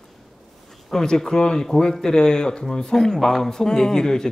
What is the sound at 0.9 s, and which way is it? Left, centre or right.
Speech, centre.